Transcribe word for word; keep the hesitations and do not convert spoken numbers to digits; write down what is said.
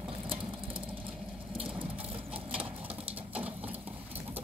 (no speech)